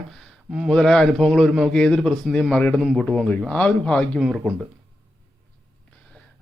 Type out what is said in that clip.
മുതലായ അനുഭവങ്ങൾ വരുമ്പോൾ നമുക്ക് ഏതൊരു പ്രതിസന്ധിയും മറികടന്ന് മുമ്പോട്ട് പോകാൻ കഴിയും. ആ ഒരു ഭാഗ്യം ഇവർക്കുണ്ട്.